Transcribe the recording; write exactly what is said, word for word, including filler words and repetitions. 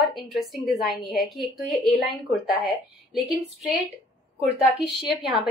और interesting design ये है कि एक तो ये ए लाइन कुर्ता है, लेकिन स्ट्रेट कुर्ता की शेप यहाँ पे।